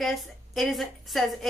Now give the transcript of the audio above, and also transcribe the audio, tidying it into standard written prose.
It says it